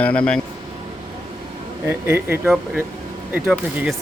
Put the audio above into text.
এটাও পেকে গেছে।